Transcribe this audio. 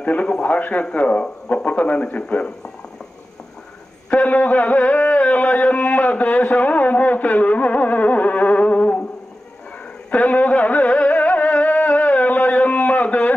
తెలుగు భాష యొక్క గొప్పతనాన్ని చెప్పారు. తెలుగదేలయన్న దేశము తెలుగు, తెలుగదేలయన్న.